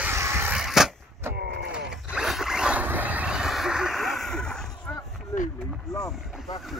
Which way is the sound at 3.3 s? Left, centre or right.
Centre.